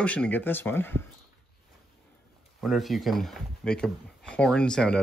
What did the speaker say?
Ocean to get this one. Wonder if you can make a horn sound out.